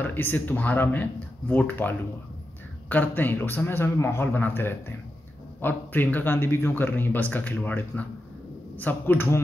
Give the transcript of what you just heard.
इससे तुम्हारा मैं वोट पालूंगा। करते हैं लोग, समय समय माहौल बनाते रहते हैं। और प्रियंका गांधी भी क्यों कर रही हैं बस का खिलवाड़ इतना, सब कुछ ढोंग।